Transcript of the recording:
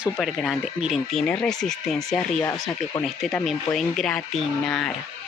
Súper grande. Miren, tiene resistencia arriba, o sea que con este también pueden gratinar.